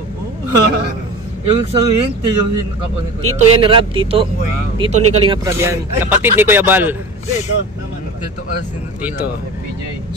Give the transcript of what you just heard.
Yung sabihin, tiyuhin ka po ni Kuya. Tito yan ni Rab, Tito. Tito ni Kalingap Rab yan. Kapatid ni Kuya Bal. Tito, tama. Tito kasi ni Kuya. Tito. PJ.